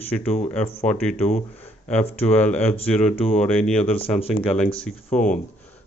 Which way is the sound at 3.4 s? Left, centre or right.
Centre.